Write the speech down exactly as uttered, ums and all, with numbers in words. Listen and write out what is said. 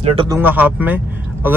Letter दूंगा half में। अगर।